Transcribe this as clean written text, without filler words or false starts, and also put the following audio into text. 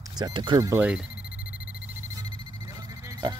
It's at the curved blade.